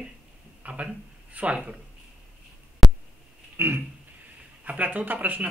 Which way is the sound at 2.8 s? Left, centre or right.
Centre.